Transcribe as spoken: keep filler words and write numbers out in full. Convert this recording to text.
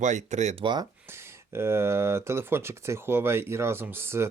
Y три два. Е, Телефончик цей Huawei і разом з